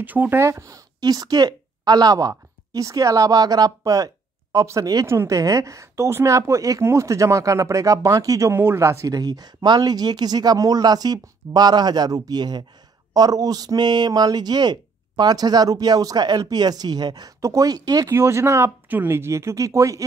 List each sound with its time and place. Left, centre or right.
0.0 s speech: right
0.4 s a woman's voice: right
1.0 s a woman's voice: right
8.5 s a woman's voice: right
9.1 s speech: right
17.4 s speech: right
18.1 s a woman's voice: right